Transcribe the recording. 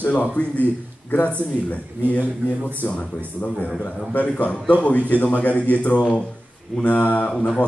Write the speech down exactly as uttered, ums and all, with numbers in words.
Ce l'ho, quindi grazie mille, mi, mi emoziona questo, davvero, è un bel ricordo. Dopo vi chiedo magari dietro una, una vostra.